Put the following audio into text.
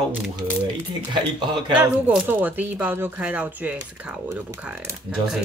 5盒哎，一天开一包，开。那如果说我第一包就开到 GX 卡，我就不开了。你就要。